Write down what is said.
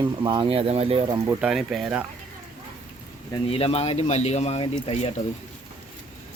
മാങ്ങ, അതേമാതിരി റംബൂട്ടാൻ, പേര, പിന്നെ നീലമാങ്ങന്റെയും മല്ലിക മാങ്ങന്റെയും തയ്യാട്ടത്.